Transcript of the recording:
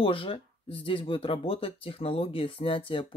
Тоже здесь будет работать технология снятия.